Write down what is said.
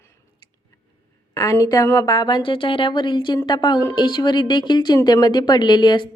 आणि तेव्हा बाबांच्या चेहऱ्यावरील चिंता पाहून ईश्वरी देखील चिंतेमध्ये पडलेली असते.